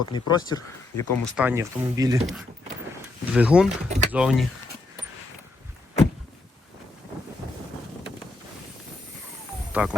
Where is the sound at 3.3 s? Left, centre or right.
Centre.